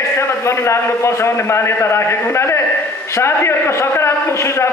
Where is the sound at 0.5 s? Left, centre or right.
Left.